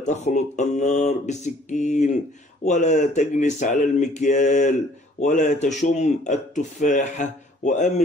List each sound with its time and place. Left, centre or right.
0.0 s speech: left